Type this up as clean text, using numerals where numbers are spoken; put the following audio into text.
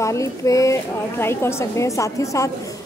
दिवाली पे ट्राई कर सकते हैं। साथ ही साथ।